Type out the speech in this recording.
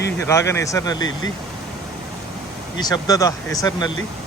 ಈ ರಾಗನ ಹೆಸರಿನಲ್ಲಿ, ಇಲ್ಲಿ ಈ ಶಬ್ದದ ಹೆಸರಿನಲ್ಲಿ.